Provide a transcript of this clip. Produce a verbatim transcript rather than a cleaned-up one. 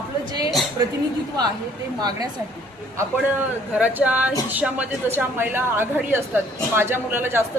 आपलं जे प्रतिनिधित्व आहे ते मागण्यासाठी आपण अ, घराच्या हिश्श्यामध्ये जशा महिला आघाडी असतात की माझ्या मुलाला जास्त.